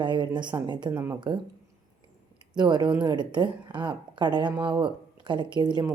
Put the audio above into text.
ആയി വരുന്ന സമയത്ത് നമുക്ക് ഇത് ഓരോന്നും എടുത്ത് ആ കടലമാവ് കലക്കിയതിൽ.